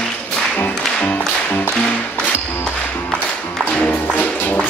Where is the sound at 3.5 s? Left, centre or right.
Left.